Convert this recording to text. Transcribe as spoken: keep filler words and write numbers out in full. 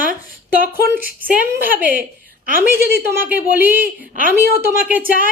তখন সেমভাবে আমি যদি তোমাকে বলি আমিও তোমাকে চাই।